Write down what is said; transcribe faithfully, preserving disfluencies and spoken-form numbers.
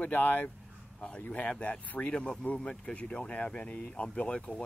Dive, uh, you have that freedom of movement because you don't have any umbilical.